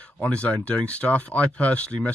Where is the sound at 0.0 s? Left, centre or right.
Centre.